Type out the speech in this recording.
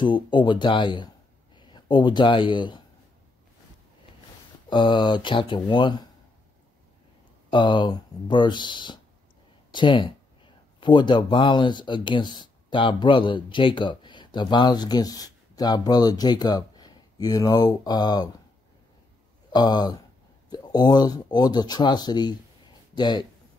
To Obadiah. Obadiah, chapter 1, verse 10. For the violence against thy brother Jacob, the violence against thy brother Jacob, you know, or the atrocity that